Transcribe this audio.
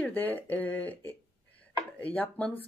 Bir de yapmanız